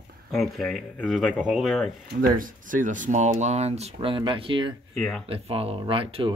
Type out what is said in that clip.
Okay, is there like a hole there? There's, see the small lines running back here? Yeah. They follow right to